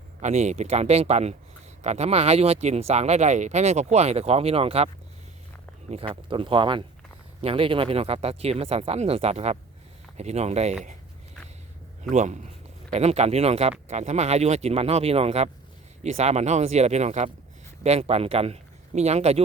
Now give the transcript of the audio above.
อันนี้เป็นการแบ่งปันการทำมาหาอยู่หากินสร้างรายได้ภายในครอบครัวให้แต่ของพี่น้องครับ นี่ครับต้นพอมัน อย่างเร็วจังเลยพี่น้องครับตัดคลิปมาสั้นๆสั้นๆครับ ให้พี่น้องได้ ร่วมไปน้ำกันพี่น้องครับการทำมาหาอยู่หากินบ้านเฮาพี่น้องครับ อีสานบ้านเฮาจังซี่ล่ะพี่น้องครับ แบ่งปันกันมีหยังก็อยู่